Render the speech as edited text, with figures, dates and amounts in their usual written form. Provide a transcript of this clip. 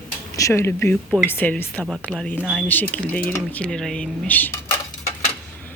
Şöyle büyük boy servis tabakları yine aynı şekilde 22 liraya inmiş.